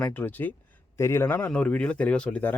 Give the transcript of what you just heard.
Connector வச்சு. தெரியலனா நான் இன்னொரு வீடியோவில் தெளிவாக சொல்லித்தரேன்.